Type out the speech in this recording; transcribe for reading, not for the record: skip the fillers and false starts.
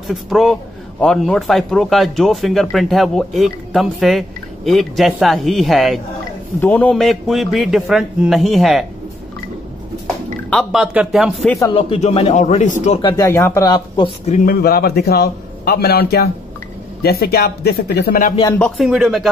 6 Pro और Note 5 Pro का जो फिंगरप्रिंट है वो एकदम से एक जैसा ही है, दोनों में कोई भी डिफरेंट नहीं है। अब बात करते हैं हम फेस अनलॉक की, जो मैंने ऑलरेडी स्टोर कर दिया। यहाँ पर आपको स्क्रीन में भी बराबर दिख रहा हो। अब मैंने ऑन किया, जैसे कि आप देख सकते हैं, जैसे मैंने अपनी अनबॉक्सिंग वीडियो में कहा।